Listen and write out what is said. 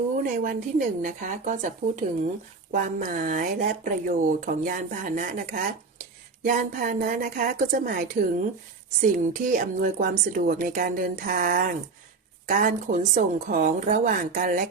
รู้ในวันที่1นะคะก็จะพูดถึงความหมายและประโยชน์ของยานพาหนะนะคะ ยานพาหนะนะคะก็จะหมายถึงสิ่งที่อำนวยความสะดวกในการเดินทาง การขนส่งของระหว่างกันและ